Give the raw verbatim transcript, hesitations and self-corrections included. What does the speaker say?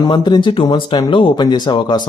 Month నుంచి two months టైంలో open చేసే అవకాశం.